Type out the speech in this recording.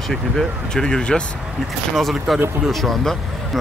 Şekilde içeri gireceğiz. Yük için hazırlıklar yapılıyor şu anda.